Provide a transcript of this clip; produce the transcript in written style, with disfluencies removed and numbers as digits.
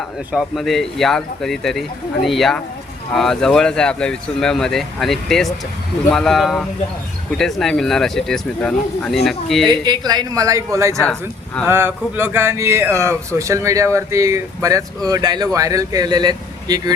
शॉपमध्ये याल कधीतरी आणि या, जवळच आहे आपल्या विचुंब्यामध्ये आणि टेस्ट तुम्हाला कुठेच नाही मिळणार अशी टेस्ट मित्रांनो. आणि नक्की एक लाईन मला एक बोलायचं अजून. खूप लोकांनी सोशल मीडियावरती बऱ्याच डायलॉग व्हायरल केलेले आहेत की एक.